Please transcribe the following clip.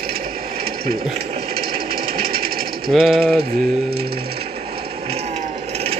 Воде.